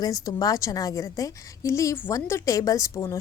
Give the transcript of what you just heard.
ತುಂಬ ಚೆನ್ನಾಗಿರುತ್ತೆ. ಇಲ್ಲಿ 1 ಟೇಬಲ್ ಸ್ಪೂನು.